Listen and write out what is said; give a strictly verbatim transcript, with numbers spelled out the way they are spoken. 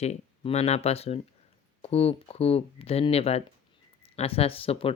मनापासून खूप खूप धन्यवाद. असाच सपोर्ट.